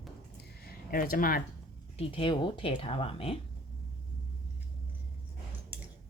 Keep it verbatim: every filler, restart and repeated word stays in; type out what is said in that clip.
အဲ့တော့ကျမဒီထဲကိုထည့်ထားပါမယ်။